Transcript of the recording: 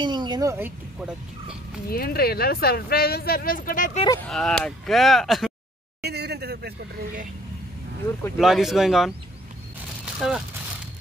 ನಿಂಗೇನೋ ಐತಿ ಕೊಡಕ್ಕೆ. ಏನ್ರಿ ಎಲ್ಲರೂ ಸರ್ಪ್ರೈಸ್ ಸರ್ಪ್ರೈಸ್ ಕೊಡತ್ತೀರ? ಅಕ್ಕ. ಇವ್ರೆಂತ ಸರ್ಪ್ರೈಸ್ ಕೊಟ್ರು ನಿಂಗೆ? ಇವ್ರು. Vlog is going on.